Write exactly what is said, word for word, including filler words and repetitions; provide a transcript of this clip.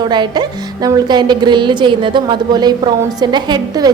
ആയിട്ട് നമ്മൾക്ക് അതിന്റെ ഗ്രില്ല് ചെയ്യുന്നതും അതുപോലെ ഈ പ്രോൺസിൻ്റെ ഹെഡ്.